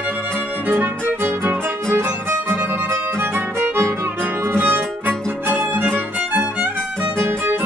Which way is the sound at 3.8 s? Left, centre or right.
Right.